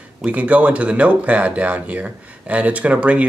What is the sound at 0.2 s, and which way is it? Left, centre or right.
Speech, right.